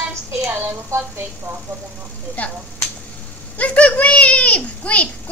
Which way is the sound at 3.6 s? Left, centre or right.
Left.